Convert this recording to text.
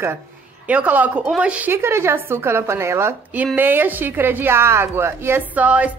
Eu coloco uma xícara de açúcar na panela e meia xícara de água. E é só